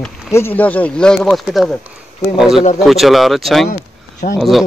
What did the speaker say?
Hech iloji yo'q, loyga bosib ketadi. Hozir ko'chalari chang. Hozir.